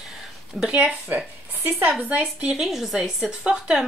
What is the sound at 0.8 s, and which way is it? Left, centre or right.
Speech, right.